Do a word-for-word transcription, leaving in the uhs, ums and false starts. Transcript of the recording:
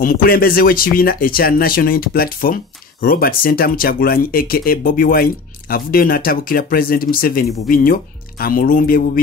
Omukulembeze w'ekibiina ekya National Unity Platform, Robert Ssentamu Kyagulanyi aka Bobi Wine, avuddeyo n'atabukira President Museveni bubi nnyo, amulumbye bubi.